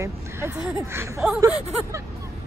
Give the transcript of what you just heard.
It's beautiful.